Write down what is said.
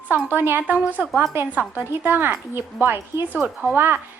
สองตัวเนี้ยต้องรู้สึกว่าเป็น 2 ตัวที่เติ้งอ่ะหยิบบ่อยที่สุด เพราะว่า